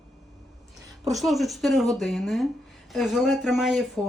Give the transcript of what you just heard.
Пройшло вже 4 години. Желе тримає форму.